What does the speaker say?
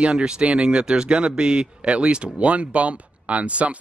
Understanding that there's going to be at least one bump on something.